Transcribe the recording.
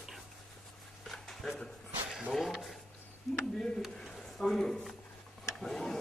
Этот баллон? Ну, бегает. А где он?